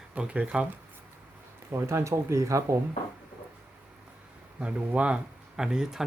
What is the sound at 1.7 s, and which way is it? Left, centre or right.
Speech, right.